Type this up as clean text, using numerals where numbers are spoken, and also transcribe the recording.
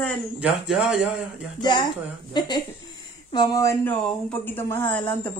Ya está listo, ya. Vamos a vernos un poquito más adelante.